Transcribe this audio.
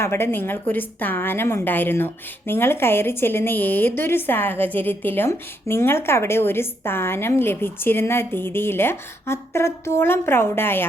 അവിടെ നിങ്ങൾക്കൊരു സ്ഥാനമുണ്ടായിരുന്നു. നിങ്ങൾ കയറി ചെല്ലുന്ന ഏതൊരു സാഹചര്യത്തിലും നിങ്ങൾക്കവിടെ ഒരു സ്ഥാനം ലഭിച്ചിരുന്ന രീതിയിൽ അത്രത്തോളം പ്രൗഡായ.